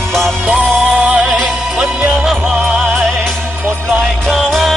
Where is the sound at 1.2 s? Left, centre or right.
Centre.